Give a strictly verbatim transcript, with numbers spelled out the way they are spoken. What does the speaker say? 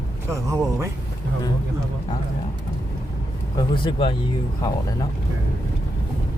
เออเขาบอกไหม เอาเอา เอาเอา ก็รู้สึกว่าหิวข้าวแล้วเนาะ เออ